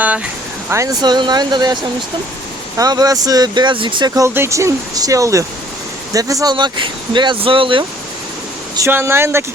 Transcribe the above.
Aynı sorun Narında'da yaşamıştım. Ama burası biraz yüksek olduğu için şey oluyor. Nefes almak biraz zor oluyor. Şu an Narında'daki